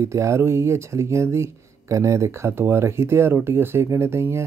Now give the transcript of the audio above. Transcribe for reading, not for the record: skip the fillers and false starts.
त्यार होई गेई ऐ छलियें दी। कन्नै दिक्खा तवा रक्खी तेआ रोटियां सेकने ताईं।